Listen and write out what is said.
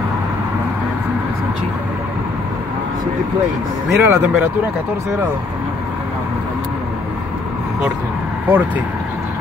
Vamos allá al centro de Sochi. City Place. Mira la temperatura, 14 grados. 40. 40.